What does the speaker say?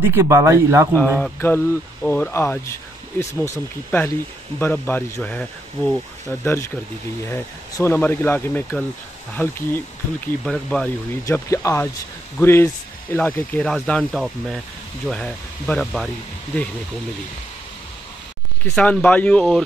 के बालाई इलाकों में कल और आज इस मौसम की पहली बर्फ़बारी जो है वो दर्ज कर दी गई है। सोनामर्ग इलाके में कल हल्की फुल्की बर्फ़बारी हुई, जबकि आज गुरेज इलाके के राजदान टॉप में जो है बर्फ़बारी देखने को मिली। किसान भाइयों और।